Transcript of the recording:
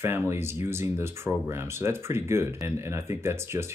Families using this program. So that's pretty good. And I think that's just